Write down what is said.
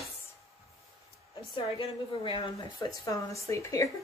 I'm sorry, I gotta move around. My foot's falling asleep here.